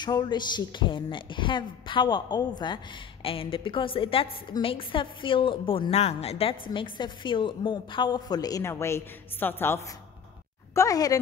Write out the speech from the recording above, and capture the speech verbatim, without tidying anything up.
She can have power over, and because that makes her feel bonang, that makes her feel more powerful in a way, sort of. Go ahead and